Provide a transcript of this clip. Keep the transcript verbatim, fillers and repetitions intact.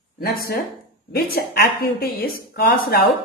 Next, which activity is caused out?